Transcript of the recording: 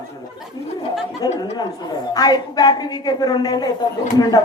చూడు. ఇదే రెండు చూడు. ఆ ఇప్పుడు బ్యాటరీ వీక్ అయిపోయి 2 ఏళ్ళు అవుతుంది.